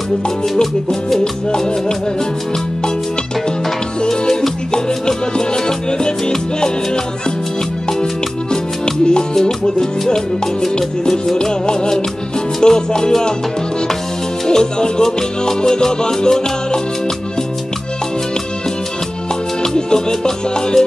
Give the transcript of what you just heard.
Pues me tengo que confesar. Este whisky que reemplaza la sangre de mis venas y este humo del cigarro que me está haciendo llorar. Todos arriba. Es algo que no puedo abandonar. Esto me pasa de